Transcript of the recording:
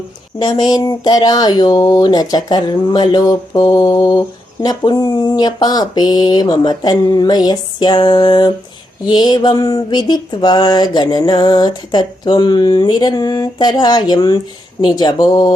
न मेऽन्तरायो न च कर्मलोपो न पुण्यपापे मम तन्मयस्य। एवं विदित्वा गणनाथ तत्त्वं निरन्तरायं। निजबो।